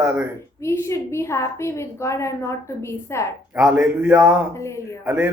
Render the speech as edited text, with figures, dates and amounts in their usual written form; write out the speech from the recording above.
We should be happy with God and not to be sad. Hallelujah. Hallelujah.